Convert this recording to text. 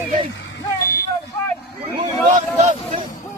We want justice.